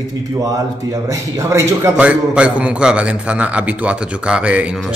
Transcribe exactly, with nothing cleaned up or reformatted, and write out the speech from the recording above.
Ritmi più alti, avrei, avrei giocato Poi, poi comunque la Valenzana abituata a giocare in uno